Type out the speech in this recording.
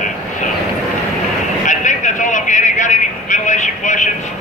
So I think that's all I've got. Got any ventilation questions?